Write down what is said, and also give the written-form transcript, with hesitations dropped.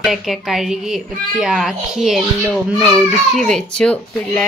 ഒക്കെ കഴുകി വൃത്തിയാക്കി എല്ലാം ഒന്ന് ഒതുക്കി വെച്ചു. പിള്ളേർ.